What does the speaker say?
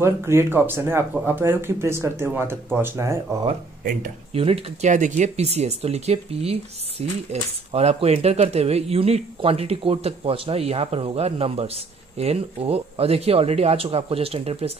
पर क्रिएट का ऑप्शन है, आपको अप एरो की प्रेस करते हुए वहां तक पहुंचना है और एंटर। यूनिट क्या है देखिए PCS, तो लिखिए PCS और आपको एंटर करते हुए unit quantity code तक पहुंचना है। यहाँ पर होगा नंबर्स NO और देखिए ऑलरेडी आ चुका, आपको just enter press.